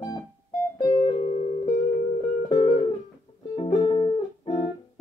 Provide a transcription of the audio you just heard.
(no speech)